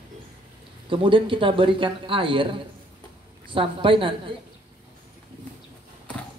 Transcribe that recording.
Kemudian kita berikan air sampai nanti.